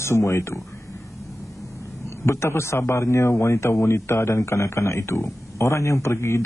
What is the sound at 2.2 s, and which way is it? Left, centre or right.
A man's voice, left.